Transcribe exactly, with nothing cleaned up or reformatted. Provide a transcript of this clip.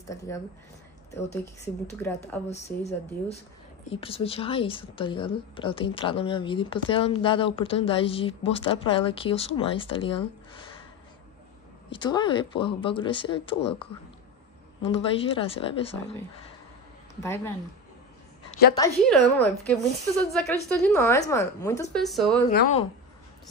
Tá ligado? Então eu tenho que ser muito grata a vocês, a Deus e principalmente a Raíssa, tá ligado? Pra ela ter entrado na minha vida e pra ter ela me dado a oportunidade de mostrar pra ela que eu sou mais, tá ligado? E tu vai ver, porra, o bagulho vai ser muito louco. O mundo vai girar, você vai ver só. Vai ver. Vai vendo. Já tá girando, mano, porque muitas pessoas desacreditam de nós, mano. Muitas pessoas, né, amor?